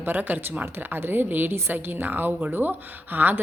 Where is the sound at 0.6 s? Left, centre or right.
Right.